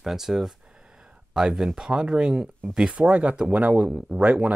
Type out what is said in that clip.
Expensive. I've been pondering before I got the when I was right when.